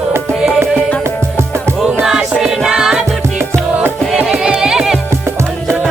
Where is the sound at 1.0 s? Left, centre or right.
Right.